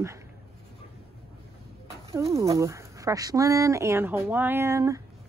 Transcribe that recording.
Ooh, fresh linen and Hawaiian.